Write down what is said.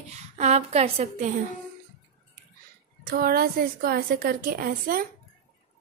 आप कर सकते हैं। थोड़ा सा इसको ऐसे करके ऐसे।